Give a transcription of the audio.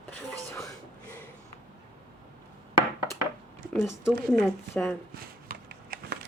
Все. Наступне це.